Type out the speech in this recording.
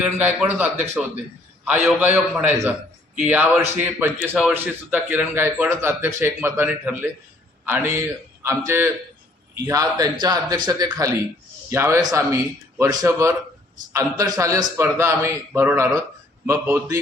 किरण गायकवाडच अध्यक्ष होते. हा योगायोग म्हणायचा की यावर्षी 25व्या वर्षी सुद्धा किरण गायकवाडच अध्यक्ष एकमताने ठरले आणि आमचे ह्या त्यांच्या अध्यक्षतेखाली यावेळेस आम्ही वर्षभर आंतरशालेय स्पर्धा आम्ही भरवणार आहोत. मग बौद्धिक.